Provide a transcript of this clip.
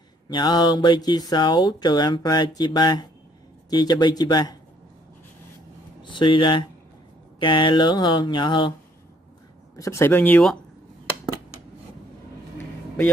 Nhỏ hơn pi chia 6 trừ alpha chia 3 chia cho pi chia 3. Suy ra k lớn hơn nhỏ hơn xấp xỉ bao nhiêu á. Bây giờ.